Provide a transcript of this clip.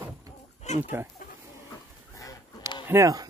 Okay. Now,